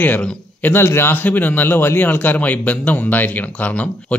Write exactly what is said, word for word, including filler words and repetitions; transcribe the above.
ആയിരുന്നു. എന്നാൽ രാഹബിന് നല്ല വലിയ ആൾക്കാരുമായി ബന്ധമുണ്ടായിരിക്കണം. കാരണം.